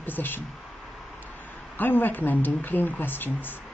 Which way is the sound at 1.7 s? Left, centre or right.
Left.